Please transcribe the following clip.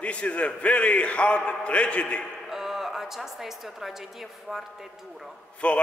This is a very hard tragedy Aceasta este o tragedie foarte dură for